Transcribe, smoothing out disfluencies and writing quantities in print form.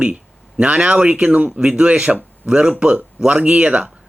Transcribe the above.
നാനാവഴിക്കുന്നും വിദ്വേഷം, വെറുപ്പ്, വർഗീയത.